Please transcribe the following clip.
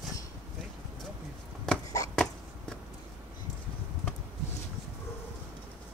Thank you for helping.